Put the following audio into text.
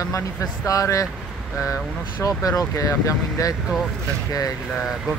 Manifestare uno sciopero che abbiamo indetto perché il governo.